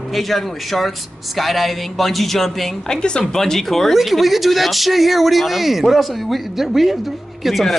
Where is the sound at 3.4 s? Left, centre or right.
Centre.